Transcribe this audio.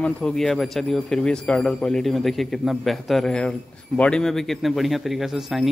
Month हो गया है बच्चा दिए, फिर भी इसका अडर क्वालिटी में देखिए कितना बेहतर है और बॉडी में भी कितने बढ़िया तरीके से शाइनिंग।